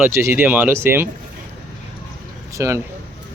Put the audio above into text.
వచ్చేసి ఇదే మాలు సేమ్ చూడండి.